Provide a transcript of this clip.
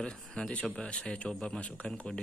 Nanti saya coba masukkan kode.